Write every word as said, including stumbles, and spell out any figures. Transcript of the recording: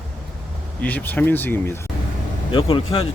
이십삼 인승입니다. 에어컨을 켜야지.